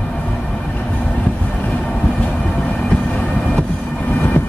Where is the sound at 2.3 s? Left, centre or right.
Centre.